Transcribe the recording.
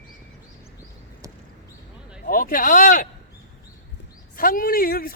오케이. 아! 상문이 이렇게.